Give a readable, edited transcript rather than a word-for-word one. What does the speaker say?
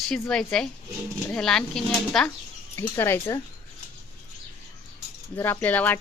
शिजवायचं आहे. तर ह्याला आणखीन एकदा हे करायचं. जर आपल्याला.